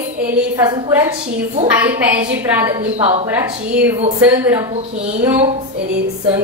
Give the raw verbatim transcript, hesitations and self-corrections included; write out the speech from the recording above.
Ele faz um curativo, aí ele pede pra limpar o curativo, sangra um pouquinho, ele sangra.